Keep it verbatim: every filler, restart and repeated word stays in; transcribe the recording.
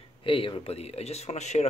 Hey everybody, I just want to share a